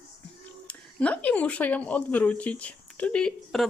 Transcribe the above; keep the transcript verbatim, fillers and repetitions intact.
No i muszę ją odwrócić, czyli